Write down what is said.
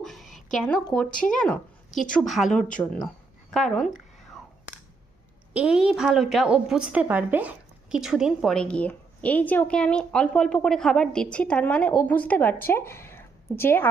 কেন করছি জানো? কিছু ভালোর জন্য। কারণ এই ভালোটা ও বুঝতে পারবে কিছুদিন পরে গিয়ে। এই যে ওকে আমি অল্প অল্প করে খাবার দিচ্ছি, তার মানে ও বুঝতে পারছে যে।